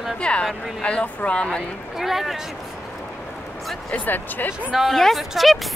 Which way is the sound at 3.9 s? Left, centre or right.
Left.